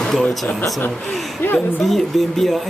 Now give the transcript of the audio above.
Deutschland. So, wenn wir